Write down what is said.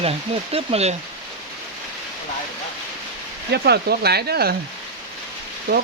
นะมืดตึ๊บมาเลย อย่าเฝ้าตกหลายเด้อ ตก